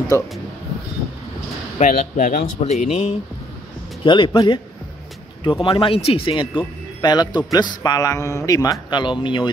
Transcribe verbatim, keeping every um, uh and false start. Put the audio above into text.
Untuk pelek belakang seperti ini, dia lebar ya, dua koma lima inci seingatku. Pelek tubeless palang lima kalau Mio.